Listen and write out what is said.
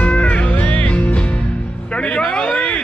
There you go.